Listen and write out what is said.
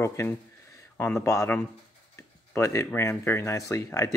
Broken on the bottom, but it ran very nicely. I